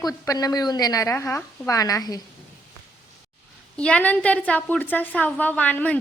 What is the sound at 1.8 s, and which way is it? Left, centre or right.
Speech, left.